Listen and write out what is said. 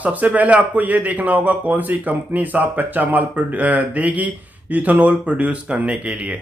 सबसे पहले आपको ये देखना होगा कौन सी कंपनी साहब कच्चा माल देगी इथेनॉल प्रोड्यूस करने के लिए।